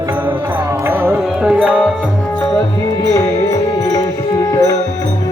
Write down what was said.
परमातया कधी येशील.